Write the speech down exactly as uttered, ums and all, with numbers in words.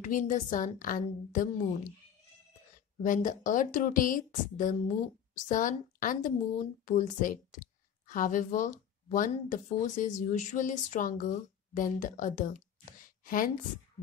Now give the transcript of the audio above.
Between the sun and the moon. When the earth rotates, the moon, sun and the moon pulls it. However, one the force is usually stronger than the other. Hence,